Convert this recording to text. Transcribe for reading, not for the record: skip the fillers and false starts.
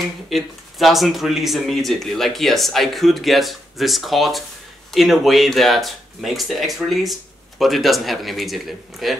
It doesn't release immediately. Like, yes, I could get this caught in a way that makes the axe release, but it doesn't happen immediately, okay?